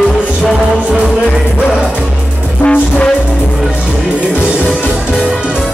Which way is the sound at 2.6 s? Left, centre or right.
Left.